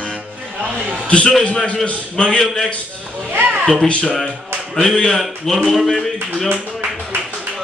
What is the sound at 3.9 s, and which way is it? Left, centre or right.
Speech, left.